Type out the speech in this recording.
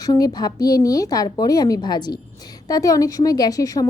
সঙ্গে ভাপিয়ে নিয়ে তারপরে আমি ভাজি। তাতে অনেক সময় গ্যাসের সমস্যা।